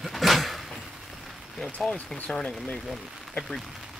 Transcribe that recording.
You know, it's always concerning to me when every